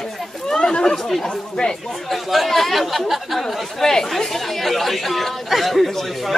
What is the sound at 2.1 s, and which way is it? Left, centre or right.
Speech, centre.